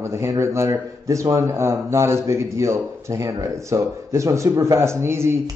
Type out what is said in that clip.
With a handwritten letter. This one, not as big a deal to handwrite. So this one's super fast and easy.